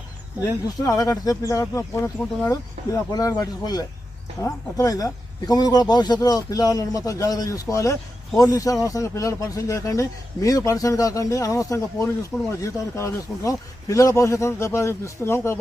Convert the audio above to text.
నేను చూస్తున్నా అరగంట సేపు పిల్లగాడు ఫోన్ ఎత్తుకుంటున్నాడు, మీరు ఆ పిల్లగాడు పట్టించుకోలే. అర్థమైందా? ఇక ముందు కూడా భవిష్యత్తులో పిల్లలను మాత్రం జాగ్రత్త చూసుకోవాలి. ఫోన్ తీసి అనవసరంగా పిల్లలు పరిచయం చేయకండి, మీరు పరిచయం కాకండి. అనవసరంగా ఫోన్లు చూసుకుంటూ మన జీవితాన్ని ఖరాబ్ చేసుకుంటున్నాం, పిల్లల భవిష్యత్తును దెబ్బతీస్తున్నాం.